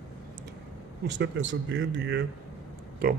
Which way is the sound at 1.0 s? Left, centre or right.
Right.